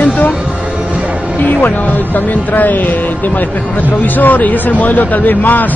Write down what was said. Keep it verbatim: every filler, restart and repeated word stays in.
Y bueno, también trae el tema de espejos retrovisores y es el modelo tal vez más